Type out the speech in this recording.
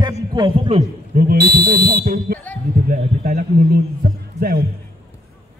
Của Phúc Lử đối với thủ môn Hoàng Tú. Như thường lệ thì tay lắc luôn luôn rất dẻo.